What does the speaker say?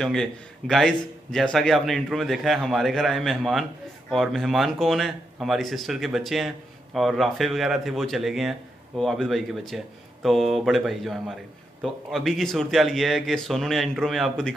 होंगे। गाइस, जैसा कि आपने इंट्रो में देखा है, हमारे घर आए मेहमान, और मेहमान कौन है? हमारी सिस्टर के बच्चे हैं, और राफे वगैरह थे वो चले गए हैं, वो आबिद भाई के बच्चे हैं, तो बड़े भाई जो हैं हमारे। तो अभी की सूरत हाल ये है कि सोनू ने इंट्रो में आपको दिखा।